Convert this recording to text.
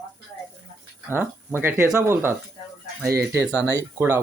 हा, मग काय ठेचा बोलतात? नाही, ठेचा नाही, खुडा.